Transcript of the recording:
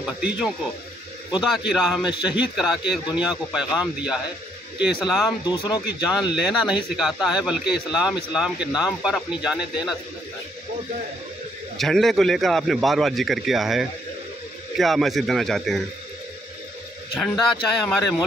भतीजों को खुदा की राह में शहीद करा के एक दुनिया को पैगाम दिया है कि इस्लाम दूसरों की जान लेना नहीं सिखाता है, बल्कि इस्लाम इस्लाम के नाम पर अपनी जानें देना सिखाता है। झंडे को लेकर आपने बार बार जिक्र किया है, क्या मैसेज देना चाहते हैं? झंडा चाहे हमारे मुल्क।